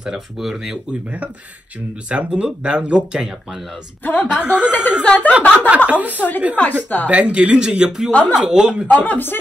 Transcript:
Taraf bu örneğe uymayan. Şimdi sen bunu ben yokken yapman lazım. Tamam, ben de onu dedim zaten. Ben de ama onu söyledim başta. Ben gelince yapıyor olunca olmuyor. Ama bir şey.